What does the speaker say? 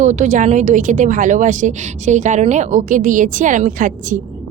ও তো জানোই দই খেতে ভালোবাসে, সেই কারণে ওকে দিয়েছি আর আমি খাচ্ছি।